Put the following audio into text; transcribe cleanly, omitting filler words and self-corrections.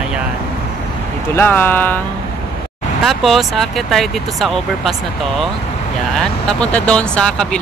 Ayan. Dito lang. Tapos, aakyat tayo dito sa overpass na to. Yan. Papunta doon sa kabila.